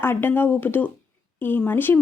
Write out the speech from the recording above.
అడ్డంగా ఊపుతూ. ఈ మనిషి.